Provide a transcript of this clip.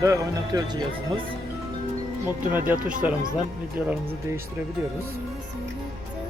Oynatıyor cihazımız. Multimedya tuşlarımızdan videolarımızı değiştirebiliyoruz.